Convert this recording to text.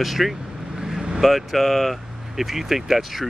History. But if you think that's true.